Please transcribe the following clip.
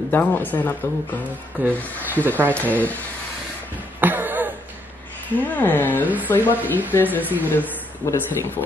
Donald is setting up the hookah because she's a crackhead. Yes, so you about to eat this and see what it's hitting for.